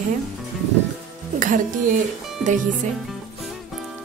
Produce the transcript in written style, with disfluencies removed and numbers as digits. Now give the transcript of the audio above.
हैं घर की दही से।